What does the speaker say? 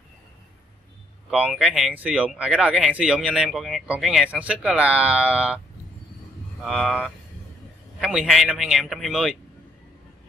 Còn cái hạn sử dụng, cái đó là cái hạn sử dụng nha anh em. Còn cái ngày sản xuất đó là tháng 12 năm 2020.